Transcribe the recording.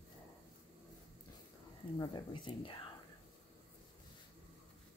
And rub everything down.